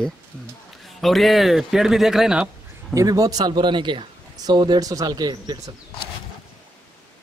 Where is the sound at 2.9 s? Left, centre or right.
Right.